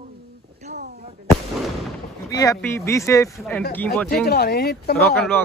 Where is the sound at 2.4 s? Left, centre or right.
Centre.